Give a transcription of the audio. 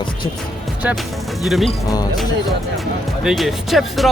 스텝. 스텝 이름이? 아, 네, 이게 스텝스라고.